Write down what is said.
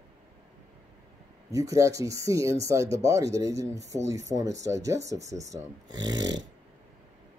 You could actually see inside the body that it didn't fully form its digestive system.